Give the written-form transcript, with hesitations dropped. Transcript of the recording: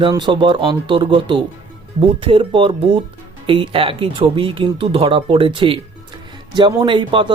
বিধানসভার অন্তর্গত বুথের পর বুথ এই একই ছবি কিন্তু ধরা পড়েছে। যেমন এই পাতা।